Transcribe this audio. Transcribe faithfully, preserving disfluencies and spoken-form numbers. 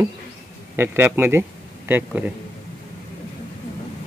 या ट्रॅपमध्ये पॅक करूया.